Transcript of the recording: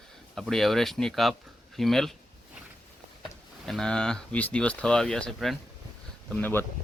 આપણી એવરેસ્ટની કાપ ફિમેલ, એના 20 દિવસ થવા આવ્યા છે ફ્રેન્ડ. તમને.